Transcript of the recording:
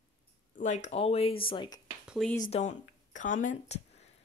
Like always, like, please don't comment.